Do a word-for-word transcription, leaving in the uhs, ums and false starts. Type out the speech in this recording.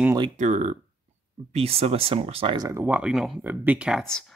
Like they're beasts of a similar size. Wow, you know, big cats.